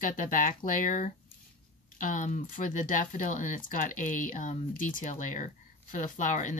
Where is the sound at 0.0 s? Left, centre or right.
Left.